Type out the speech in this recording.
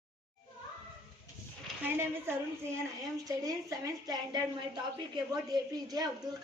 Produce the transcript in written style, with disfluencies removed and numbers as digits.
My name is Arun Singh and I am studying 7th standard. My topic about APJ Abdul.